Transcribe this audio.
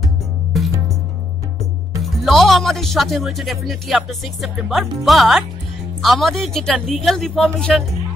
ল আমাদের সাথে হয়েছে definitely after 6 September, but আমাদের যেটা লিগ্যাল রিফরমেশন।